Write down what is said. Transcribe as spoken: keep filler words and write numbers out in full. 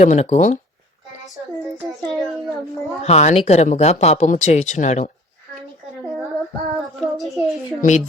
శరీరమునకు తన సొంత శరీరమునకు హానికరముగా పాపము చేయుచున్నాడు. హానికరముగా పాపము చేయుచున్నాడు. మీ.